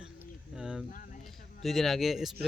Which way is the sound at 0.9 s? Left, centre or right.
Left.